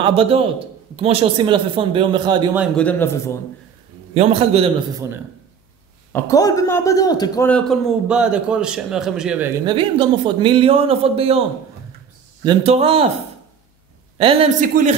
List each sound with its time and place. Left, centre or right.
0.0 s a man's voice: centre
4.1 s a man's voice: centre
6.1 s a man's voice: centre
9.7 s a man's voice: centre
12.4 s a man's voice: centre
14.1 s a man's voice: centre